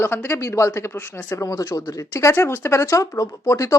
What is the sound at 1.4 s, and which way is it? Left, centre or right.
Speech, left.